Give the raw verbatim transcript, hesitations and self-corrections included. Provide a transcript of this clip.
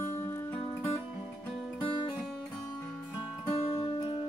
(no speech)